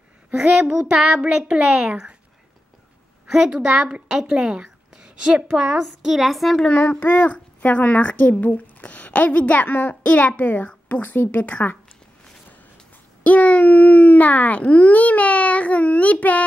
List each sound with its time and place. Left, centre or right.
0.4 s a child's voice: centre
3.6 s a woman's voice: centre
6.8 s a woman's voice: left
13.2 s speech: left